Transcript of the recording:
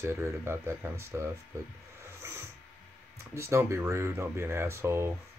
Considerate about that kind of stuff, but just don't be rude, don't be an asshole.